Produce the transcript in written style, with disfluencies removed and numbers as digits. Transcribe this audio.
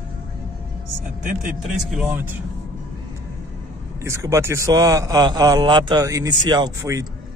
73 quilômetros. Isso que eu bati só a lata inicial, que foi.